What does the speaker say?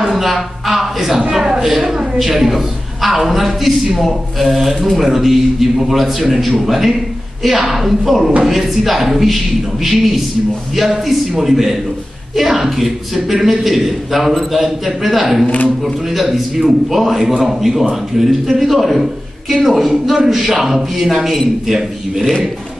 Esatto, ci arrivo, ha un altissimo numero di popolazione giovane e ha un polo universitario vicino, vicinissimo, di altissimo livello e anche, se permettete, da interpretare come un'opportunità di sviluppo economico anche per il territorio, che noi non riusciamo pienamente a vivere.